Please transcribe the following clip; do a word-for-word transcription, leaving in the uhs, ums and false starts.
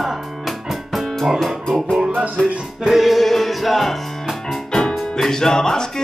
Vagando por las estrellas, brilla más que